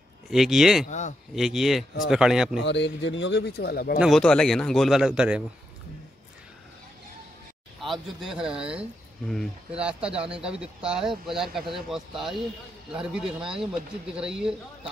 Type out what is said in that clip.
एक ये, हाँ। एक ये, इस पे खड़े हैं अपने, और एक जनियों के बीच वाला बड़ा ना, वो तो अलग है ना, गोल वाला उधर है वो। आप जो देख रहे हैं फिर रास्ता जाने का भी दिखता है, बाजार कटरे पहुंचता है, ये घर भी दिख रहा है, ये मस्जिद दिख रही है।